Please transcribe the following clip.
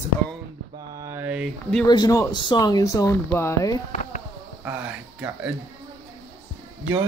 Owned by... The original song is owned by... I got. You